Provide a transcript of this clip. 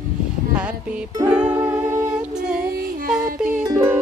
Happy birthday, happy.